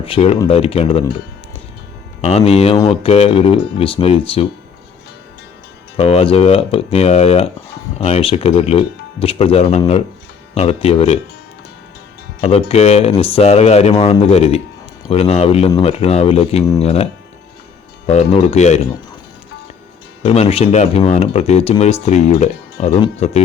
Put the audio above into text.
സാക്ഷികൾ ഉണ്ടായിരിക്കേണ്ടതുണ്ട്. ആ നിയമമൊക്കെ ഇവർ വിസ്മരിച്ചു. പ്രവാചക പത്നിയായ ആയിഷക്കെതിരിൽ ദുഷ്പ്രചാരണങ്ങൾ നടത്തിയവർ അതൊക്കെ നിസ്സാര കാര്യമാണെന്ന് കരുതി ഒരു നാവിൽ നിന്ന് മറ്റൊരു നാവിലേക്ക് ഇങ്ങനെ പകർന്നു കൊടുക്കുകയായിരുന്നു. ഒരു മനുഷ്യന്റെ അഭിമാനം, പ്രത്യേകിച്ചും ഒരു സ്ത്രീയുടെ, അതും.